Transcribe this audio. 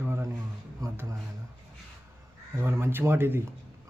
ఇవ్వాలని అనొద్దు నాయన. ఇవాళ మంచి మాట ఇది.